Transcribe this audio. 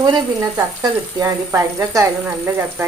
പിന്നെ ചക്ക കിട്ടിയാൽ പഞ്ചക്കായാലും നല്ല ചക്ക.